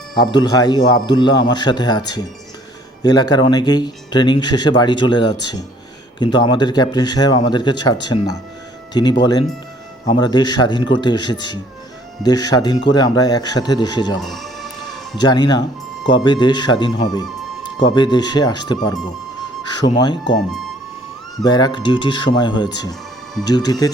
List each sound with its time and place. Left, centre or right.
0.1 s speech: centre
14.2 s music: centre
15.2 s speech: centre
21.3 s speech: centre